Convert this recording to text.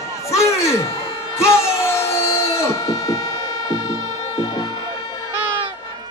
Three, go!